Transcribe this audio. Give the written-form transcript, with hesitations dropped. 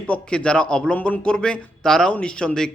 পক্ষে যারা অবলম্বন করবে তারাও নিঃসন্দেহে।